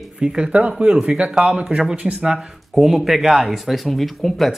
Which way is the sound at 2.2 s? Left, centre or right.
Centre.